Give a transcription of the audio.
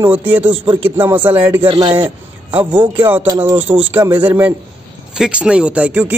होती है तो उस पर कितना मसाला ऐड करना है। अब वो क्या होता है ना दोस्तों, उसका मेजरमेंट फिक्स नहीं होता है, क्योंकि।